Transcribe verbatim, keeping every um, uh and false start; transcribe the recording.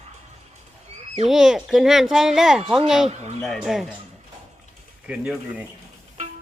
ปีนี้ขึ้นห้านใช่เด้อของใหญ่ ผมได้ได้ได้ได้ขึ้นเยอะปีนี้